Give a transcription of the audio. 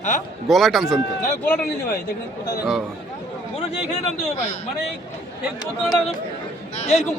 হ্যাঁ। গলায় টানছেন তো? না, গলাটা নিয়ে ভাই, দেখেন কোথায়। ও। গরু যে এখানে টানতে হবে ভাই, মানে এই গোতনাটা এরকম।